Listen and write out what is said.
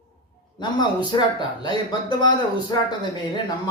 ನಮ್ಮ ಉಸಿರಾಟ, ಲಯಬದ್ಧವಾದ ಉಸಿರಾಟದ ಮೇಲೆ ನಮ್ಮ.